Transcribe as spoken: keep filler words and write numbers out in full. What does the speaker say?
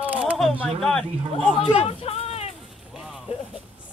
Oh my god. Observe the Oh, dude. horizon. Time.